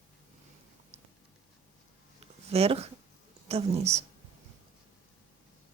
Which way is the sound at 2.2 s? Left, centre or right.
Right.